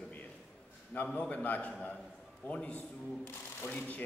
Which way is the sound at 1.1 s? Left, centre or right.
Left.